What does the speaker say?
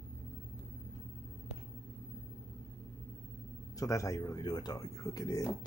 So that's how you really do it, though. You hook it in.